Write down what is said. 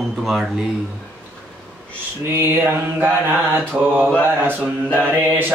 ಉಂಟು ಮಾಡಲಿ. ಶ್ರೀರಂಗನಾಥೋ ವರಸುಂದರೇಶ.